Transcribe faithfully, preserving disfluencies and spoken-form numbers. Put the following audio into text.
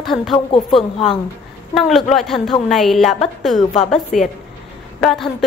Thần thông của Phượng Hoàng. Năng lực loại thần thông này là bất tử và bất diệt. Đoa thần tử.